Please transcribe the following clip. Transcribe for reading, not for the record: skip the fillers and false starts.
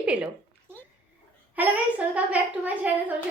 পেলো। Hello guys, welcome back to my channel.